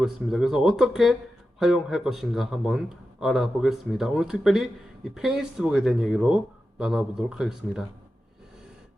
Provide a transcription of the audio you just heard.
있습니다. 그래서 어떻게 활용할 것인가 한번 알아보겠습니다. 오늘 특별히 이 페이스북에 대한 얘기로 나눠보도록 하겠습니다.